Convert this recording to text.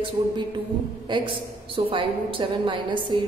Would be 2x, so 5 root 7 minus 3.